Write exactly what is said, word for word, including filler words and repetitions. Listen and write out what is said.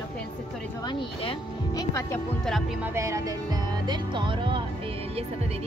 Che è il settore giovanile, e infatti appunto la primavera del, del Toro eh, gli è stata dedicata.